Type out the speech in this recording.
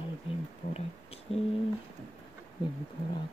Vir por aqui, vir por.